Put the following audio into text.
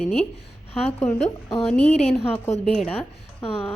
ಹಾಕ್ಕೊಂಡು ನೀರೇನು ಹಾಕೋದು ಬೇಡ.